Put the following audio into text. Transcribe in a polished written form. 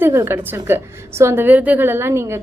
கிடச்சிருக்கு. ஸோ அந்த விருதுகள் எல்லாம் நீங்கள்